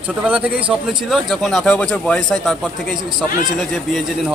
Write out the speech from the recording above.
ছোটোবেলা থেকেই স্বপ্ন ছিল, যখন 18 বছর বয়স হয় তারপর থেকেই স্বপ্ন ছিল যে বিএনজেডএন।